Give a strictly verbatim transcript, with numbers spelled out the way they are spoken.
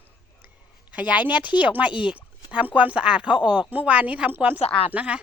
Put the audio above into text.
ขยายเนื้อที่ออกมาอีกทำความสะอาดเขาออก เมื่อวานนี้ทำความสะอาดนะคะ